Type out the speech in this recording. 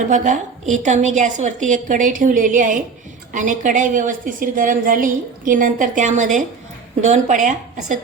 बघा, इथं मी गॅसवरती एक कढई ठेवलेली आहे आणि कढई व्यवस्थितशीर गरम झाली की नंतर त्यामध्ये 2 पड्या असं.